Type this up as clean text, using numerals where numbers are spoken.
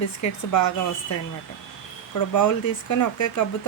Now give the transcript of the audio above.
Biscuits బాగా వస్తాయి అన్నమాట. ఇప్పుడు బౌల్ తీసుకొని ఒకే కప్పుతో.